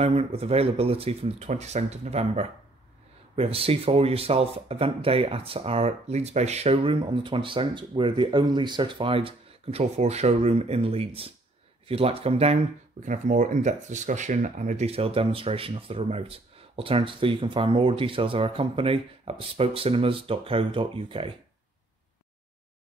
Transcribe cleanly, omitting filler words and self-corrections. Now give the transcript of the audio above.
Moment with availability from the 22nd of November. We have a See For Yourself event day at our Leeds-based showroom on the 22nd. We're the only certified Control4 showroom in Leeds. If you'd like to come down, we can have a more in-depth discussion and a detailed demonstration of the remote. Alternatively, you can find more details of our company at bespokecinemas.co.uk.